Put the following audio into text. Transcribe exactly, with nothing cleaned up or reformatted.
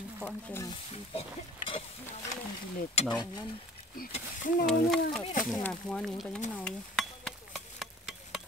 ขอให้เป็นหน่อย เน่า มันเน่าอยู่ ขนาดหัวนี่ก็ยังเน่าอยู่